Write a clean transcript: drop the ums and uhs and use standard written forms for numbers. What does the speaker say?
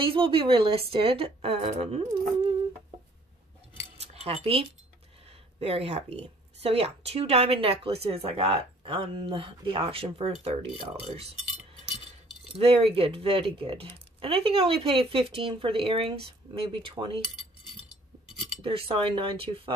These will be relisted. Happy. Very happy. So yeah, two diamond necklaces I got on the auction for $30. Very good, very good. And I think I only paid 15 for the earrings, maybe 20. They're signed 925.